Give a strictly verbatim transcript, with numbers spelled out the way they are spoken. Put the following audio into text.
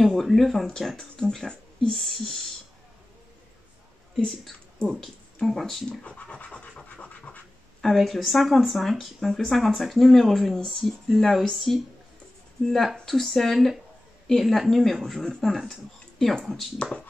Le vingt-quatre, donc là, ici. Et c'est tout. Ok, on continue. Avec le cinquante-cinq, donc le cinquante-cinq numéro jaune ici, là aussi, là tout seul, et là numéro jaune, on adore. Et on continue.